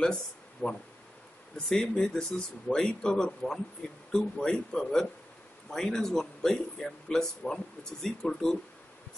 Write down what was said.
Plus 1. The same way, this is y power 1 into y power minus 1 by n plus 1, which is equal to.